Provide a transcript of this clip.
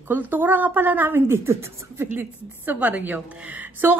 Kultura nga pala namin dito to sa Philippines, sa baryo. So,